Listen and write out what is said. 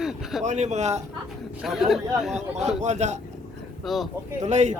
Kuan ni mga kuan sa Oh. tulay.